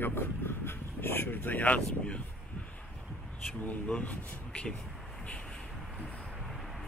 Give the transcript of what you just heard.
Yok. Şurada yazmıyor. Çoğunluğu bakayım.